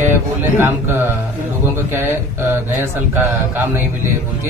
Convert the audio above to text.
बोले काम का लोगों का क्या है, गया साल का काम नहीं मिले बोल के।